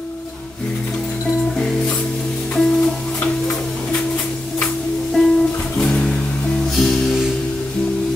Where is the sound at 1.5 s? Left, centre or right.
Centre.